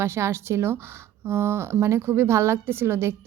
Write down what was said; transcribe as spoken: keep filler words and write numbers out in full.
পাশে আসছিল, মানে খুবই ভালো লাগতেছিল দেখতে।